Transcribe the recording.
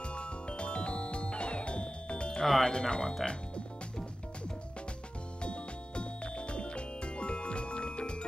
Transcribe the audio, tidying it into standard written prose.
Oh, I did not want that.